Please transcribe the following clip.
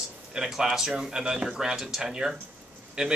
in a classroom and then you're granted tenure. It